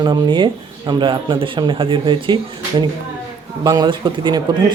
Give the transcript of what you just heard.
নিয়ে আমরা আপনাদের সামনে হাজির হয়েছি। দৈনিক বাংলাদেশ প্রতিদিনের প্রধান।